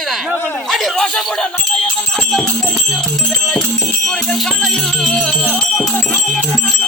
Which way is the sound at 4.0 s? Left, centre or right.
Centre.